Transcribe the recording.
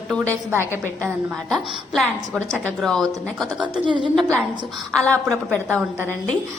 2 days బ్యాకే పెట్టాను అనమాట. Plants కూడా చక్కగా గ్రో అవుతున్నాయి. కొత్త కొత్త చిన్న చిన్న ప్లాంట్స్ అలా అప్పుడప్పుడు పెడతా ఉంటానండి.